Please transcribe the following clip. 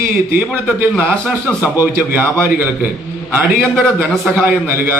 ഈ തീപിടുത്തത്തിൽ നാശനഷ്ടം സംഭവിച്ച വ്യാപാരികൾക്ക് അടിയന്തര ധനസഹായം നൽകാൻ.